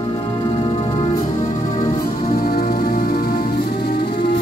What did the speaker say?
(no speech)